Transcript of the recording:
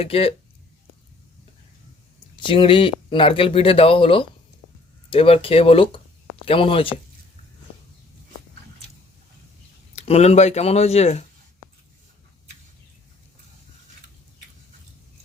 কে চিংড়ি নারকেল পিঠে দেওয়া হলো, তো এবার খেয়ে বলুক কেমন হয়েছে। মিলন ভাই, কেমন হয়েছে?